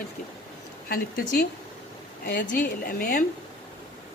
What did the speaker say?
كده. هنبتدي ادي الامام.